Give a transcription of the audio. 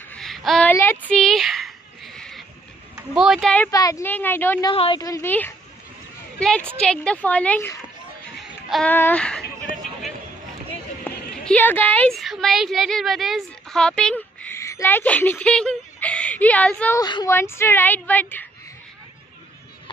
Let's see. Both are paddling. I don't know how it will be. Let's check the following. Here guys, my little brother is hopping like anything. He also wants to ride, but